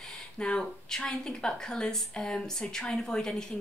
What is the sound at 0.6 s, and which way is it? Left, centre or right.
Speech, centre.